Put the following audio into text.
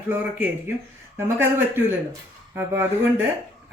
ഫ്ലോറൊക്കെ ആയിരിക്കും. നമുക്കത് പറ്റൂലല്ലോ. അപ്പോൾ അതുകൊണ്ട്